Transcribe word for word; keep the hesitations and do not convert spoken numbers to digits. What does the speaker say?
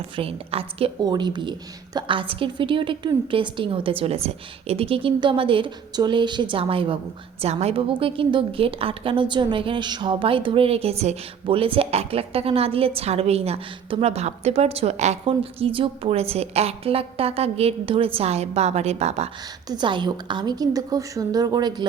Friend, আজকে ওরই বিয়ে। তো আজকের ভিডিওটা একটু ইন্টারেস্টিং হতে চলেছে। এদিকে কিন্তু আমাদের চলে এসে জামাইবাবু, জামাইবাবুকে কিন্তু গেট আটকানোর জন্য এখানে সবাই ধরে রেখেছে, বলেছে এক লাখ টাকা না দিলে ছাড়বেই না। তোমরা ভাবতে পারছো এখন কী যুগ পড়েছে, এক লাখ টাকা গেট ধরে চায়, বাবারে বাবা। তো যাই হোক, আমি কিন্তু খুব সুন্দর করে।